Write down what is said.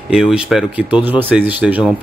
Eu espero que todos vocês estejam